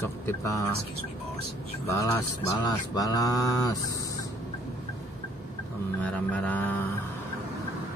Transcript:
Besok kita balas, balas, balas. Merah-merah.